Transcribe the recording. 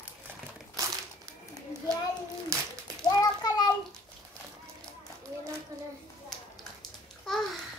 Yellow color. Yellow color.